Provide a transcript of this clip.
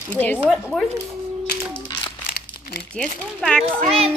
Wait, where's We just unboxing.